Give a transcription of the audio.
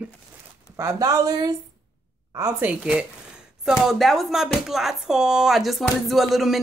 $5, I'll take it. So that was my Big Lots haul. I just wanted to do a little mini.